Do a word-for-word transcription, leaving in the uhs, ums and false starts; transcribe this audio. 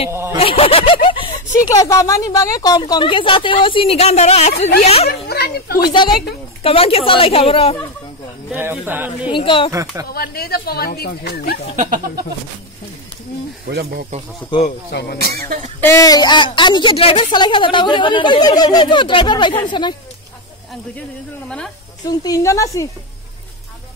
Sikla zamani bange kom kom ke jate o sini gandaro achu gia। Huijagai kabang ke salai khabro। Inko। এই ani ke driver salai kha ta ori ori driver bai thang sanai। Ang dujon dujon mana? Sung tinjon asi।